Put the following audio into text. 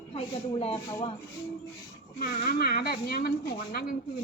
ใครจะดูแลเขาอะ หมาแบบเนี้ยมันหอนนะกลางคืน